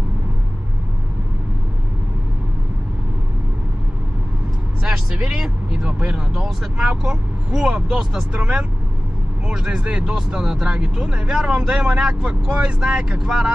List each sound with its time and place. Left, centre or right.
4.8 s speech: centre
6.3 s speech: centre
6.8 s speech: right